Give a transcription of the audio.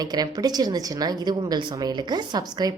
நினைக்கிறேன். பிடிச்சிருந்துச்சுன்னா இது உங்கள் சமையலுக்கு சப்ஸ்கிரைப்.